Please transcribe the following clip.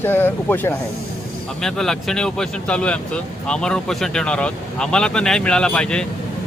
उपोषण आहे. आम्ही आता लक्षणीय उपोषण चालू आहे आमचं, आमरण उपोषण ठेवणार आहोत. आम्हाला तर न्याय मिळाला पाहिजे.